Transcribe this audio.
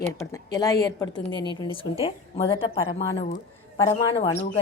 ఏర్పడుతుంది. ఎలా ఏర్పడుతుంది అనేటువంటి తీసుకుంటే మొదట పరమాణువు అణువుగా.